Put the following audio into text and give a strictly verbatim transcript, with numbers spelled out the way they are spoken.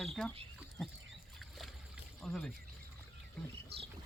Welcome.